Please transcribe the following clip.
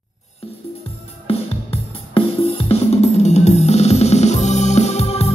(no speech)